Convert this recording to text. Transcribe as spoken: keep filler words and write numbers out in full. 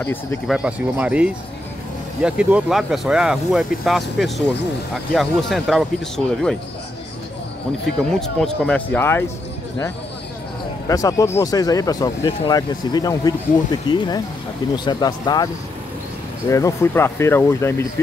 A descida que vai para Silva Mariz. E aqui do outro lado, pessoal, é a rua Epitácio Pessoa, viu? Aqui é a rua central aqui de Sousa, viu aí? Onde ficam muitos pontos comerciais, né? Peço a todos vocês aí, pessoal, que deixem um like nesse vídeo. É um vídeo curto aqui, né? Aqui no centro da cidade. Eu não fui pra feira hoje da M D P.